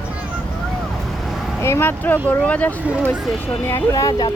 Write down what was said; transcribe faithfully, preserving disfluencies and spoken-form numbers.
এইমাত্র গরু বাজার শুরু হয়েছে শনি আখড়া।